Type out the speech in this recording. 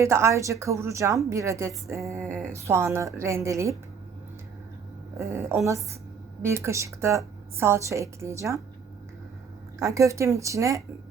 De ayrıca kavuracağım. Bir adet soğanı rendeleyip ona bir kaşık da salça ekleyeceğim. Yani köftemin içine